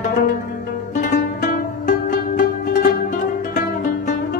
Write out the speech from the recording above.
(no speech)